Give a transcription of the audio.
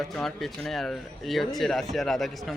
হচ্ছে আমার পেছনে, আর এই হচ্ছে রাশিয়ার রাধাকৃষ্ণ।